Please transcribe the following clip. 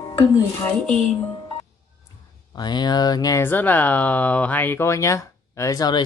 Có người hỏi em. Đấy, nghe rất là hay các bác nhé. Đấy, sau đây.